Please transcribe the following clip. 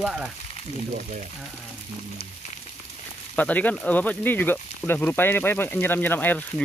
Lah. Gitu. Pak, ya. Pak, tadi kan Bapak ini juga udah berupaya nih Pak ya, nyiram-nyiram air.